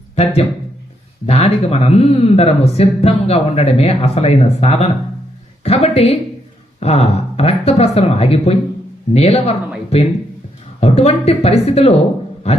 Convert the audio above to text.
తథ్యం. దానికి మనందరము సిద్ధంగా ఉండడమే అసలైన సాధన. కాబట్టి ఆ రక్త ప్రసరణ ఆగిపోయి నీలవర్ణం అయిపోయింది. అటువంటి పరిస్థితిలో.